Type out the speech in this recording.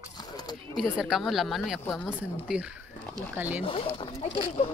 Y si acercamos la mano ya podemos sentir lo caliente. Ay, qué rico.